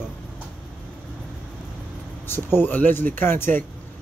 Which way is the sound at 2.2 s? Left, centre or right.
Left.